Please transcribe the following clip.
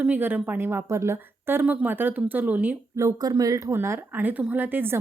तुम्ही गरम पाणी वापरलं तर मग मात्र तुमचं लोणी लवकर मेल्ट होणार आणि तुम्हाला ते.